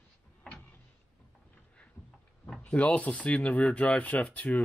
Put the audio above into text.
You can also see in the rear drive shaft too.